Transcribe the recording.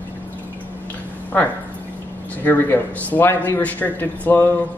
Alright, so here we go. Slightly restricted flow.